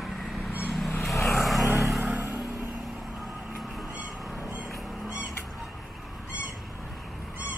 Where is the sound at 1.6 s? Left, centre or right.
Right.